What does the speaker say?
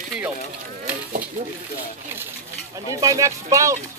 Field. I need my next bout.